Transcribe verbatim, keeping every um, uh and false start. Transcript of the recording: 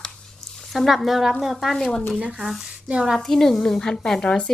สำหรับแนวรับแนวต้านในวันนี้นะคะ แนวรับที่ หนึ่ง หนึ่งพันแปดร้อยสิบ